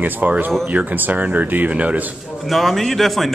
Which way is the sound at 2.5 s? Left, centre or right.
Centre.